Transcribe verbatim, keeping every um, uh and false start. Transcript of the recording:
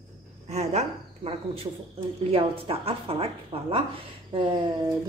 هذا كما راكم تشوفوا الياغورت تاع الفراك، voilà. آه.